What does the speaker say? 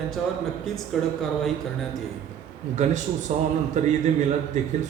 त्यांच्यावर नक्कीच कडक कारवाई करण्यात येईल. गणेश उत्सवानंतर ईद मिलाद देखील.